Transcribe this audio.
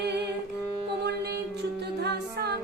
কোমল নিচুত ধাসা।